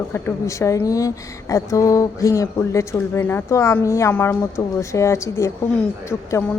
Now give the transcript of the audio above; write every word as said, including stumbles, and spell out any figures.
ছোটোখাটো বিষয় নিয়ে এত ভেঙে পড়লে চলবে না। তো আমি আমার মতো বসে আছি, দেখো মুখ চোখ কেমন।